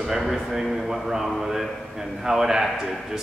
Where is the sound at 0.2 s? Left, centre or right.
Centre.